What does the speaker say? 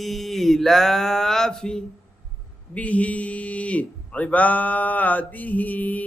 লাফি বিহি ইবাদিহি।